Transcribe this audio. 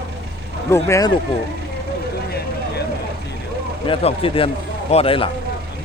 ลูกแม่ให้ลูกผู้ แม่ท้อง4 เดือนพ่อใดล่ะ